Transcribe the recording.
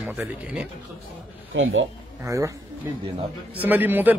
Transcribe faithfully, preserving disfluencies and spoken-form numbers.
موديل اللي كاينين. Combat. ايوا. ألف دينار. سما les modèles.